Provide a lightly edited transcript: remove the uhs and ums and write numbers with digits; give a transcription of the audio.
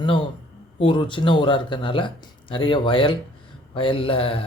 இன்னும் ஊர் சின்ன ஊராக இருக்கிறனால நிறைய வயலில்.